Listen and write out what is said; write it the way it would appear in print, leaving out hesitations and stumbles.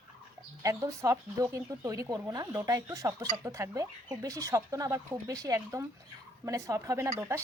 একদম soft do কিন্তু তৈরি করব না, ডোটা একটু শক্ত শক্ত থাকবে, খুব বেশি শক্ত না, আবার খুব বেশি একদম মানে সফট হবে না ডোটা।